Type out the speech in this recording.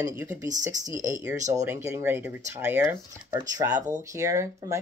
You could be 68 years old and getting ready to retire or travel here. For my